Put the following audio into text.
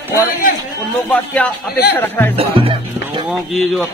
और उन लोग बात क्या अपेक्षा रख रहा है इस बार? लोगों की जो।